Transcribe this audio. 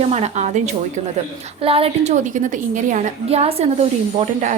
ആദ്യം ചോദിക്കുന്നത്. ലാലേട്ടൻ ചോദിക്കുന്നത് ഇങ്ങനെയാണ്: ഗ്യാസ് എന്നത് ഒരു ഇമ്പോർട്ടന്റ്.